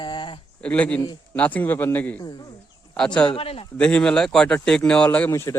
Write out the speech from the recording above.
এগুলা কি নাথিং ব্যাপার নাকি? আচ্ছা, দেখি মেলায় কয়টা টেক নেওয়া লাগে মুই সেটা।